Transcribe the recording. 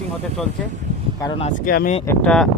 হতে চলছে, কারণ আজকে আমি একটা